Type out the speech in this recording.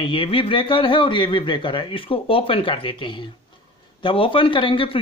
ये भी ब्रेकर है और ये भी ब्रेकर है, इसको ओपन कर देते हैं। जब ओपन करेंगे तो